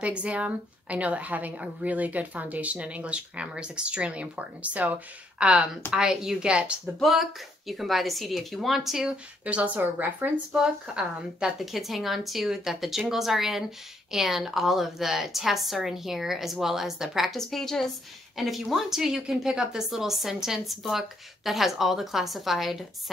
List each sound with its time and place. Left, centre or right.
0.0 s a woman's voice: right
6.5 s a woman's voice: right
7.0 s a woman's voice: centre
9.4 s a woman's voice: right
10.5 s a woman's voice: centre
11.6 s a woman's voice: centre
17.4 s a woman's voice: centre